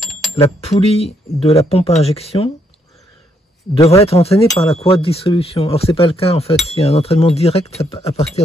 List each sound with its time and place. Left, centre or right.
0.0 s a sound: centre
0.3 s speech: left
3.7 s speech: centre